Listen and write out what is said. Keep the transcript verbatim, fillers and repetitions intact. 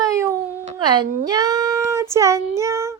안녕, 지 안녕.